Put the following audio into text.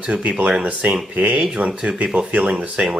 Two people are on the same page, when two people feeling the same way.